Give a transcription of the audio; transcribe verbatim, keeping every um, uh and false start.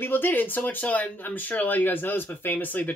People did it, and so much so, I'm, I'm sure a lot of you guys know this, but famously the